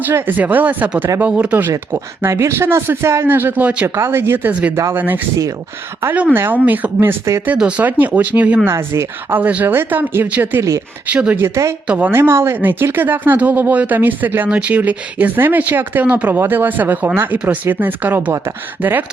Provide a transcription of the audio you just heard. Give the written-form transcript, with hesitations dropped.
Отже, з'явилася потреба в гуртожитку. Найбільше на соціальне житло чекали діти з віддалених сіл. Алюмнеум міг вмістити до сотні учнів гімназії, але жили там і вчителі. Щодо дітей, то вони мали не тільки дах над головою та місце для ночівлі, і з ними ще активно проводилася виховна і просвітницька робота. Директор